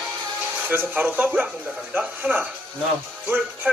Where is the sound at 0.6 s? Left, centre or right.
Right.